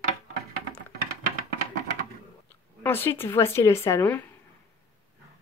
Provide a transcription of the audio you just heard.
Ensuite, voici le salon.